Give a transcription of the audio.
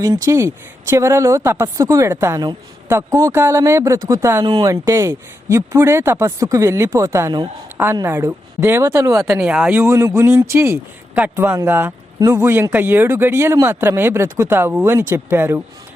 జీవించి చివరలో తపస్సుకు వెడతాను. తక్కువ కాలమే బ్రతుకుతాను అంటే ఇప్పుడే తపస్సుకు వెళ్ళిపోతాను అన్నాడు. దేవతలు అతని ఆయువును గుణించి, ఖట్వాంగా, నువ్వు ఇంకా 7 గడియలు మాత్రమే బ్రతుకుతావు అని చెప్పారు.